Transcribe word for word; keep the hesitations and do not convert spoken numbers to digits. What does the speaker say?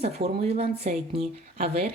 За формою ланцетні, а верхні.